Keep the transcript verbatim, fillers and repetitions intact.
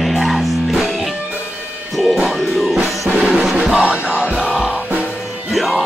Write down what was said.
Puolustuskanala. Ja.